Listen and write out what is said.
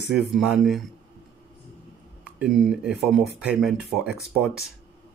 Receive money in a form of payment for export.